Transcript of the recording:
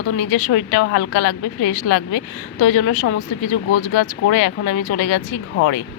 নিজের শরীরটাও হালকা লাগবে, ফ্রেশ লাগবে। তো ওই জন্য সমস্ত কিছু গোছগাছ করে এখন আমি চলে গেছি ঘরে।